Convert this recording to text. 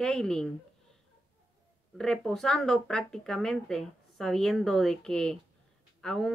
Kaylin, reposando prácticamente, sabiendo de que aún